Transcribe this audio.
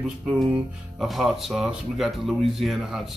Tablespoon of hot sauce. We got the Louisiana hot sauce.